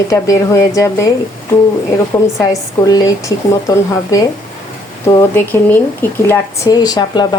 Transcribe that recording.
এটা বের হয়ে যাবে। একটু এরকম সাইজ করলেই ঠিক মতন হবে। তো দেখে নিন কি কি লাগছে এই শাপলা।